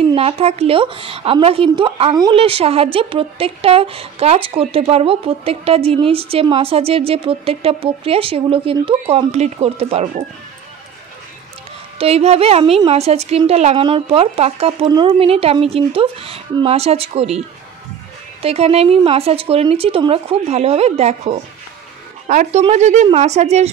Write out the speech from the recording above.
না থাকলেও আমরা কিন্তু আঙুলের সাহায্যে প্রত্যেকটা কাজ করতে পারবো, প্রত্যেকটা জিনিস যে মাসাজের যে প্রত্যেকটা প্রক্রিয়া সেগুলো কিন্তু কমপ্লিট করতে পারবো। তো এইভাবে আমি মাসাজ ক্রিমটা লাগানোর পর পাক্কা 15 মিনিট আমি কিন্তু মাসাজ করি। তো এখানে আমি মাসাজ করে নিচ্ছি, তোমরা খুব ভালোভাবে দেখো। আর তোমরা যদি মাসাজের